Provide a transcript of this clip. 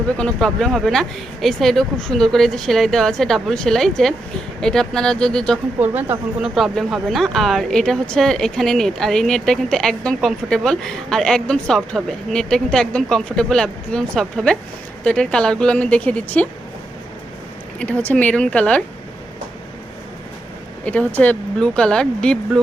হবে, কোনো প্রবলেম হবে না। এই সাইডেও খুব সুন্দর করে যে সেলাই দেওয়া আছে, ডাবল সেলাই, যে এটা আপনারা যদি যখন পরবেন তখন কোনো প্রবলেম হবে না। আর এটা হচ্ছে এখানে নেট, আর এই নেটটা কিন্তু একদম কমফোর্টেবল আর একদম সফট হবে। নেটটা কিন্তু একদম কমফোর্টেবল, একদম সফট হবে। তো এটার কালারগুলো আমি দেখিয়ে দিচ্ছি। এটা হচ্ছে মেরুন কালার, এটা হচ্ছে blue colour, deep blue.